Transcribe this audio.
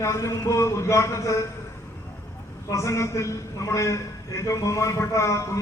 അതിനു മുമ്പ് ഉദ്ഘാടന പ്രസംഗത്തിൽ നമ്മുടെ ഏറ്റവും ബഹുമാനപ്പെട്ട.